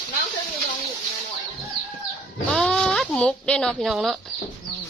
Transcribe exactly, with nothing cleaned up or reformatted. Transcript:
น้องเคยมีน้องอยู่มาหน่อย ป๊าดมุกเด้เนาะพี่น้องเนาะ